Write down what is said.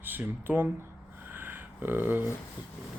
7 тонн.